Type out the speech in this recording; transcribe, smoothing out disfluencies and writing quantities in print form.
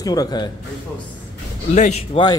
क्यों रखा है? लेश, वाई?